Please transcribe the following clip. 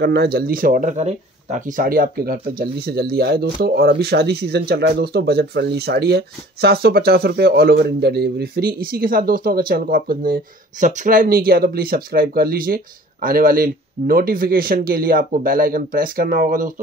करना है, जल्दी से ऑर्डर करें ताकि साड़ी आपके घर पर जल्दी से जल्दी आए दोस्तों। और अभी शादी सीजन चल रहा है दोस्तों, बजट फ्रेंडली साड़ी है, 750 रुपये, all over India delivery free. इसी के साथ दोस्तों अगर चैनल को आपने सब्सक्राइब नहीं किया तो प्लीज़ सब्सक्राइब कर लीजिए। आने वाले नोटिफिकेशन के लिए आपको bell icon press करना होगा दोस्तों।